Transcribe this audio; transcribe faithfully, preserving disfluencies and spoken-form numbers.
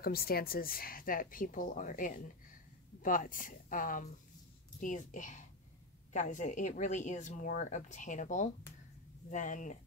Circumstances that people are in. But, um, these guys, it, it really is more obtainable than